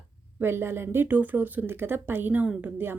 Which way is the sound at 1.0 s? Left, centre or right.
Right.